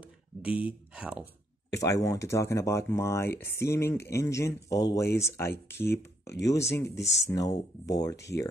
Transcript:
The health. If I want to talking about my theming engine, always I keep using this snowboard here.